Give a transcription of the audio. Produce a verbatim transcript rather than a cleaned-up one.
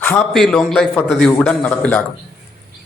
Happy long life പദ്ധതി ഉടൻ നടപ്പിലാകും.